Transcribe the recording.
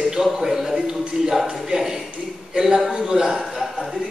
A quella di tutti gli altri pianeti e la cui durata addirittura.